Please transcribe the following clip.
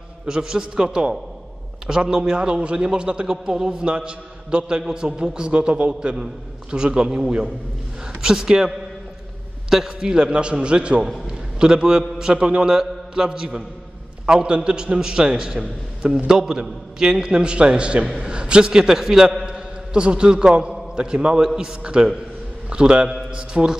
Że wszystko to żadną miarą, że nie można tego porównać do tego, co Bóg zgotował tym, którzy Go miłują. Wszystkie te chwile w naszym życiu, które były przepełnione prawdziwym, autentycznym szczęściem, tym dobrym, pięknym szczęściem. Wszystkie te chwile to są tylko takie małe iskry, które Stwórca